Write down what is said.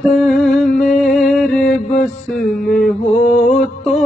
मेरे बस में हो तो।